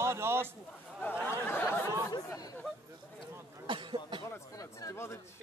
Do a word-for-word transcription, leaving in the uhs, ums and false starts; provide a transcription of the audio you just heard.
Dost. Konec, konec. Ty vole, teď.